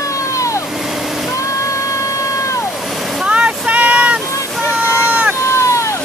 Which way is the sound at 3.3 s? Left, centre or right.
Right.